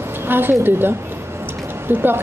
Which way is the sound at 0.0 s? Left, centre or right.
Right.